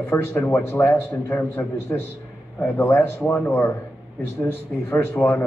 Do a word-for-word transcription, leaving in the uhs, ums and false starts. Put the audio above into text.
First and what's last in terms of, is this uh, the last one or is this the first one?